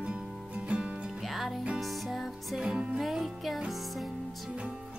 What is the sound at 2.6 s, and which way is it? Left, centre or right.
Music, right.